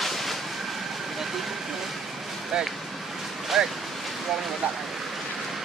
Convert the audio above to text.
Ê, ê, ngon mà đặt.